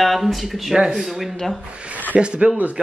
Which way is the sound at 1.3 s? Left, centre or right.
Centre.